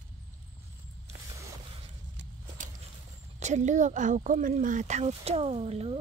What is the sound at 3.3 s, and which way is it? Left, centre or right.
Speech, right.